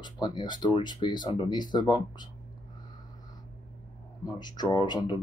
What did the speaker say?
There's plenty of storage space underneath the bunks. There's drawers under